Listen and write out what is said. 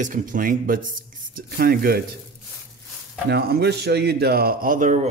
Complaint, but it's kind of good. Now I'm going to show you the other